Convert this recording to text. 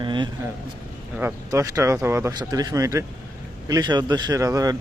রাত 10টা অথবা 10টা 30 মিনিটে ইলিশার উদ্দেশ্যে রাজারহাট।